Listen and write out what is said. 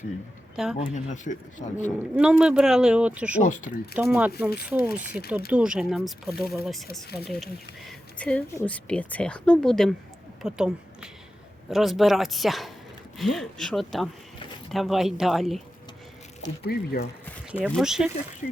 Да. Вогняна сальса. Ну, ми брали от що Острий. В томатному соусі, то дуже нам сподобалося з Валерою. Це у спеціях. Ну, будемо потім розбиратися, Ну, що там. Давай далі. Купив я. Хлібушек. Як.